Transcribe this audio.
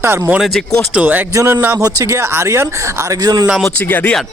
তার মনে যে কষ্ট, একজনের নাম হচ্ছে গিয়া আরিয়ান, আরেকজনের নাম হচ্ছে গিয়া রিয়ান।